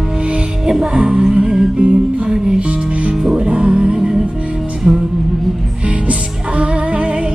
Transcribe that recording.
Am I being punished for what I've done? The sky.